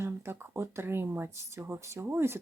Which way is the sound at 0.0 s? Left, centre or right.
Right.